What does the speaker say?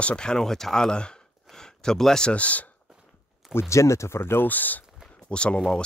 Subhanahu wa ta'ala to bless us with Jannat al-Firdaus. Wa sallallahu.